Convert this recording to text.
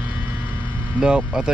No, I think.